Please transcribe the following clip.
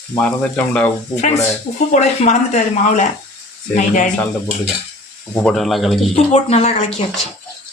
மறந்துட்டோம்டா உப்பு போட. ஃப்ரெண்ட்ஸ், உப்பு போட மறந்துட்டாரு மாவுல. சரி, சால்ட்டை போட்டுக்க. உப்பு போட்டு நல்லா கலக்கி. உப்பு போட்டு நல்லா கலக்கியாச்சு.